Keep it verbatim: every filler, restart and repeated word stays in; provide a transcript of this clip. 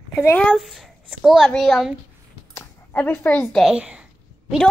'Cause I have school every um every Thursday. We don't.